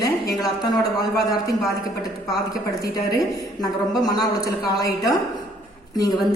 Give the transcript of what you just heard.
எங்களை அத்தனோட வாழ்வாதாரத்தையும் பாதிக்கப்படுத்திட்டாரு. நாங்கள் ரொம்ப மன உளைச்சலுக்கு ஆளாயிட்டோம். நீங்கள் வந்து.